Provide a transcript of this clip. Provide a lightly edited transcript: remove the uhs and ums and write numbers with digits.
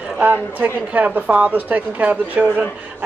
Taking care of the fathers, taking care of the children.